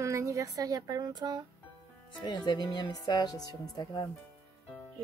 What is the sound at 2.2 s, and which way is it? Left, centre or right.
Speech, left.